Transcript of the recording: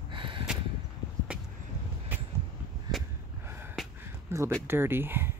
A little bit dirty.